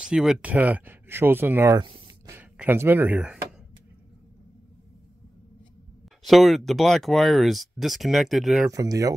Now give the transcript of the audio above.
See what shows in our transmitter here. So the black wire is disconnected there from the